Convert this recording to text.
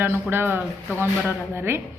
ಕೂಡ ತೊಗೊಂಬರೋರು ಅದಾರ ರೀ.